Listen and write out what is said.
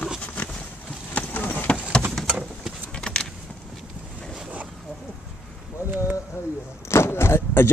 ولا هي.